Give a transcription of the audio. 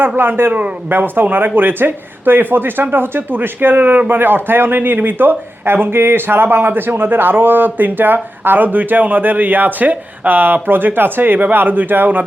প্লান্টের ব্যবস্থা ওনারা করেছে। তো এই প্রতিষ্ঠানটা হচ্ছে তুরস্কের মানে অর্থায়নে নির্মিত এবং কি সারা বাংলাদেশে ওনাদের আরও তিনটা, আরও দুইটা ওনাদের ইয়ে আছে, প্রজেক্ট আছে। এইভাবে আরও দুইটা ওনাদের।